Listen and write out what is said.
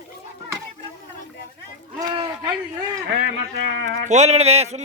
Hole ಬಿಡ್ವೆ ಸುಮ್ಮನೆ.